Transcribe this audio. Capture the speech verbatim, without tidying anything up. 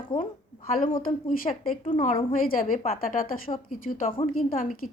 যখন ভালো মতন পুঁই শাকটা একটু নরম হয়ে যাবে, পাতা টাতা সব কিছু, তখন কিন্তু আমি কিছু।